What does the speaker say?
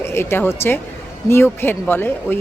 এটা হচ্ছে নিউখেন বলে। ওই